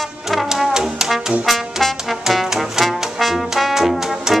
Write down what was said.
(no speech)